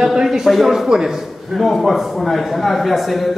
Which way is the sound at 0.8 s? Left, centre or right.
Centre.